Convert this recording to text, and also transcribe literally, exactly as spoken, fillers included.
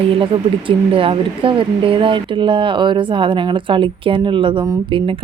കയ്യിലൊക്കെ പിടിക്കുന്നുണ്ട്. അവർക്ക് അവരുടേതായിട്ടുള്ള ഓരോ സാധനങ്ങൾ കളിക്കാനുള്ളതും പിന്നെ.